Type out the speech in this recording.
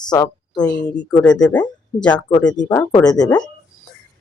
সব তৈরি করে দেবে, যা করে দিবার করে দেবে।